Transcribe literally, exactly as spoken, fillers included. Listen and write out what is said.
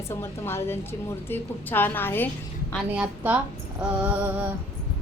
समर्थ महाराजांची मूर्ती खूप छान आहे. आणि आत्ता.